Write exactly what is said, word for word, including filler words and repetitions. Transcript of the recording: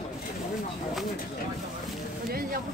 我觉得你要不。